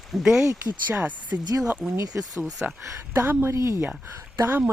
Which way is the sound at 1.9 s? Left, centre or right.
Right.